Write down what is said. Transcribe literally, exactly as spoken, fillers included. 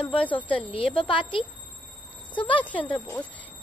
Members of the Labour Party. Subhash Chandra Bose.